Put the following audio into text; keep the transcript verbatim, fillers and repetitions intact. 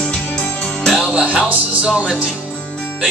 Now the house is all empty.